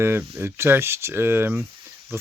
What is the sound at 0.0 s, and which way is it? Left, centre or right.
Speech, right.